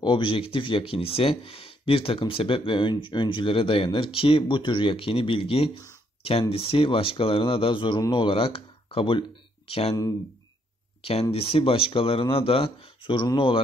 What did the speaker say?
Objektif yakin ise bir takım sebep ve öncülere dayanır ki bu tür yakini bilgi kendisi başkalarına da zorunlu olarak kabul.